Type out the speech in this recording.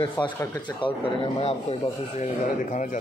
Breakfast करके checkout करेंगे। मैं आपको एक बार फिर से नज़ारा दिखाना चाहता हूँ।